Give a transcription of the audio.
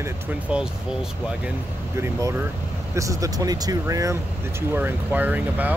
At Twin Falls Volkswagen Goodie Motor. This is the 22 Ram that you are inquiring about.